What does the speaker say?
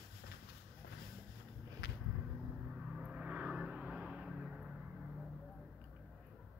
(no speech)